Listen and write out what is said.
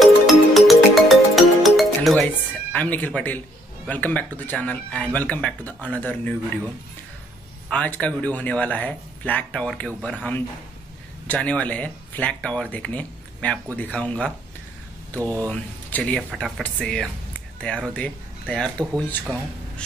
Hello guys, I am Nikhil Patil, welcome back to the channel and welcome back to the another new video. आज का video होने वाला है flag tower के ऊपर। हम जाने वाले हैं फ्लैग टावर देखने, मैं आपको दिखाऊंगा। तो चलिए फटाफट से तैयार होते, तैयार तो हो ही चुका हूँ।